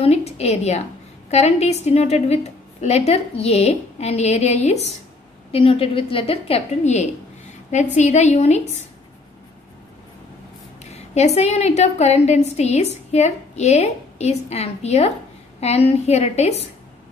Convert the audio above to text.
Unit area. Current is denoted with letter A and area is denoted with letter capital A. Let's see the units. SI unit of current density is, here A is ampere and here it is